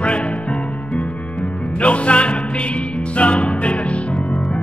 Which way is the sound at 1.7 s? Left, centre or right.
Left.